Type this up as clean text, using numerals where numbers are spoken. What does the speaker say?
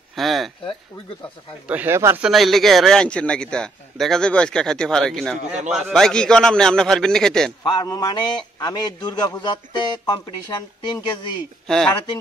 হ্যাঁ, অভিজ্ঞতা আছে। তো হে পারছে না, এর লেগে এরে আনছেন না কিতা? দেখা যাবে আজকে খাইতে পারে কিনা। ভাই, কি কন আপনি? আপনি পারবেন নি খাইতেন? পারমু মানে, আমি দুর্গা পূজাতে কম্পিটিশন 3 কেজি, 3.5।